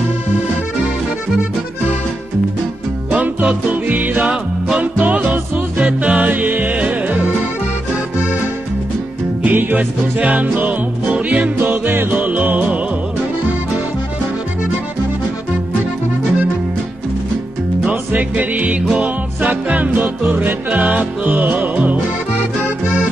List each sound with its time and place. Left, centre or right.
3.1 s music: right
4.2 s music: centre
4.9 s music: right
9.4 s music: right
11.6 s music: right
18.3 s music: right